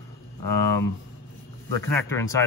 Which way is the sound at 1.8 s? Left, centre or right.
Centre.